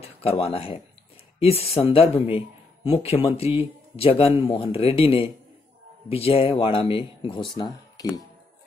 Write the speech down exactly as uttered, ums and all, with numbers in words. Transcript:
करवाना है। इस संदर्भ में मुख्यमंत्री जगन मोहन रेड्डी ने विजयवाड़ा में घोषणा की।